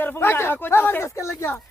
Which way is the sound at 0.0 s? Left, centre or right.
Left.